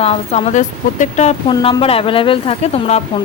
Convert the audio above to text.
আমাদের প্রত্যেকটা phone number available থাকে, তোমরা ফোন।